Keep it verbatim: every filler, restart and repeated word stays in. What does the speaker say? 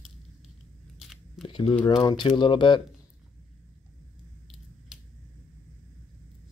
You can move it around too a little bit.